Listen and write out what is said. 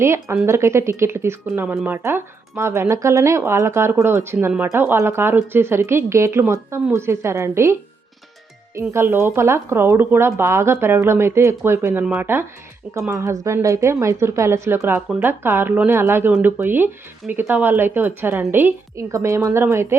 అందరికైతే టికెట్లు తీసుకున్నామన్నమాట. మా వెనకాలనే వాళ్ళ కారు కూడా వచ్చిందనమాట. వాళ్ళ కారు వచ్చేసరికి గేట్లు మొత్తం మూసేశారండి. ఇంకా లోపల క్రౌడ్ కూడా బాగా పెరగడం అయితే ఎక్కువైపోయిందనమాట. ఇంకా మా హస్బెండ్ అయితే మైసూర్ ప్యాలెస్లోకి రాకుండా కారులోనే అలాగే ఉండిపోయి మిగతా వాళ్ళు అయితే వచ్చారండి. ఇంకా మేమందరం అయితే.